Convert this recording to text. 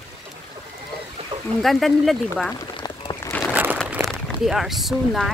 Ang ganda nila, di ba? They are so nice.